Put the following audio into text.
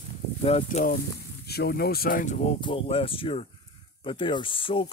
that showed no signs of oak wilt last year, but they are so